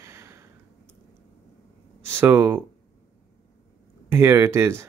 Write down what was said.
So here it is.